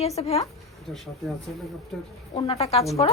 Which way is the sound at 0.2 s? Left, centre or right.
Left.